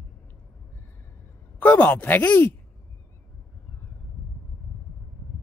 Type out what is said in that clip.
Come on, Peggy.